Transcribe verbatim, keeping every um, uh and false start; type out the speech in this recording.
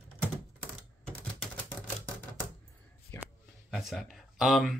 Yeah, that's that. Um.